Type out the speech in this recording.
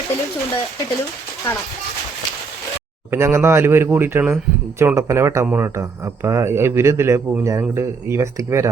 വെട്ടലും ചൂണ്ട കെട്ടലും കാണാം. അപ്പം ഞങ്ങൾ 4 പേര് കൂടിയിട്ടാണ് ചൂണ്ടപ്പനെ വെട്ടാൻ പോണ കേട്ടോ. അപ്പം ഇവർ ഇതിലേ പോകും, ഞാൻ ഇങ്ങോട്ട് ഈ വശത്തേക്ക് വരാം.